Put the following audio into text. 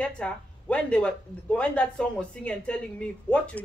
When that song was singing and telling me what you